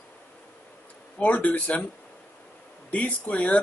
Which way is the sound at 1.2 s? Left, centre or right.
Left.